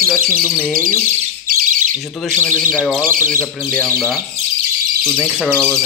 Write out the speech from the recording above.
Filhotinho do meio. Já tô deixando eles em gaiola para eles aprenderem a andar. Tudo bem que essa gaiola